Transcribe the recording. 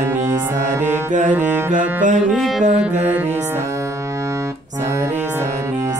नी सा रे ग रे ग प नी प ग रे सा, सा रे सा नी।